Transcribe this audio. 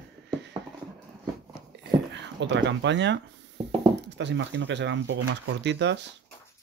Otra campaña. Estas imagino que serán un poco más cortitas.